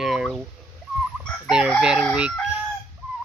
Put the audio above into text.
They're very weak.